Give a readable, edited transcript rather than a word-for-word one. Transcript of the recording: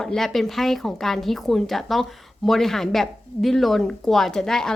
และเป็นไพ่ของการที่คุณจะต้องบริหารแบบดิ้นรนกว่าจะได้